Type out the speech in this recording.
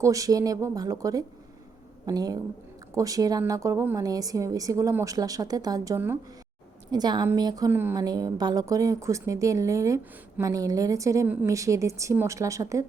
কষিয়ে নেব ভালো করে, মানে কষিয়ে রান্না করব, মানে সিমের বিচিগুলো মশলার সাথে। তার জন্য যে আমি এখন মানে ভালো করে খুসনি দিয়ে লেড়ে চেড়ে মিশিয়ে দিচ্ছি মশলার সাথে।